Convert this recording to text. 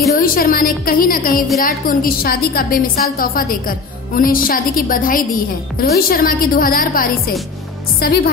रोहित शर्मा ने कहीं न कहीं विराट को उनकी शादी का बेमिसाल तोहफा देकर उन्हें शादी की बधाई दी है। रोहित शर्मा की धुआंधार पारी से सभी।